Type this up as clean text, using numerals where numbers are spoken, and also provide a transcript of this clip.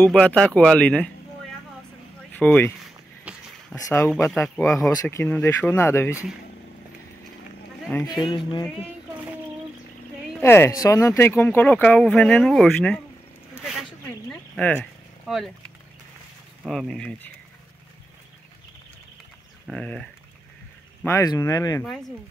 Saúba atacou ali, né? Foi a roça, não foi? Foi. A saúba atacou a roça que não deixou nada, viu? Infelizmente. É, só não tem como colocar o veneno hoje, né? Porque tá chovendo, né? É. Olha. Ó, minha gente. É. Mais um, né, Helena? Mais um.